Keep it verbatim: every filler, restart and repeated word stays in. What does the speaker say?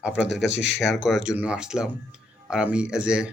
আপনাদের কাছে শেয়ার করার জন্য আসলাম। আর আমি অ্যাজ এ।